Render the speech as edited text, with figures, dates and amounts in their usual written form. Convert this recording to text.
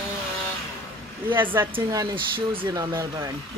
He has that thing on his shoes, you know, Melbourne.